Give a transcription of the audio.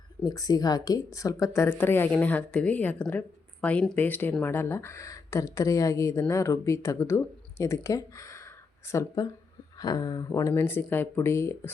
ಮಿಕ್ಸಿಗೆ ಹಾಕಿ ಸ್ವಲ್ಪ ತರ್ತರಿಯಾಗಿಯೇ ಹಾಕ್ತೀವಿ, ಯಾಕಂದರೆ ಫೈನ್ ಪೇಸ್ಟ್ ಏನು ಮಾಡಲ್ಲ. ತರ್ತರಿಯಾಗಿ ಇದನ್ನು ರುಬ್ಬಿ ತೆಗೆದು ಇದಕ್ಕೆ ಸ್ವಲ್ಪ ಒಣಮೆಣ್ಸಿನ್ಕಾಯಿ ಪುಡಿ.